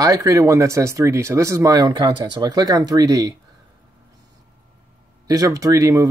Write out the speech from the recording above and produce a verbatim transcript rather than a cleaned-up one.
I created one that says three D, so this is my own content. So if I click on three D, these are three D movies.